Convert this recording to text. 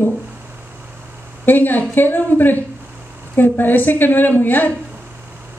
En aquel hombre que parece que no era muy alto.